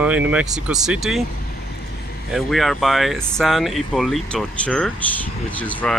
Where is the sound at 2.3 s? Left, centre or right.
Centre.